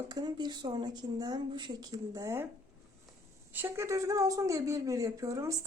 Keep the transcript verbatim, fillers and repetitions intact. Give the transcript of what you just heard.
Bakın bir sonrakinden bu şekilde. Şekli düzgün olsun diye bir bir yapıyorum.